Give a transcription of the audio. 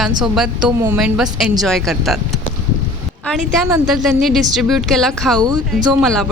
सोबत तो मोमेंट बस एन्जॉय करतात. आणि त्यानंतर त्यांनी डिस्ट्रीब्यूट केला खाऊ, जो मला.